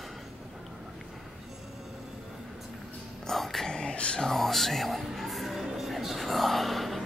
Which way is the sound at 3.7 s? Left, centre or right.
Centre.